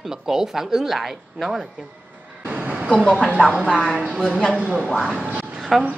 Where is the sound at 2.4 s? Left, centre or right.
Right.